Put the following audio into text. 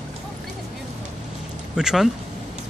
Oh, this is beautiful. Which one? This